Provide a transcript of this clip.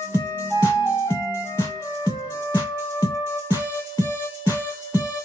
(no speech)